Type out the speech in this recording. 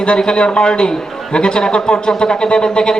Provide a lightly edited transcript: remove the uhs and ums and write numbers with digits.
খেলোয়াড় মার্ডি রেখেছেন এখন পর্যন্ত, কাকে দেবেন দেখে।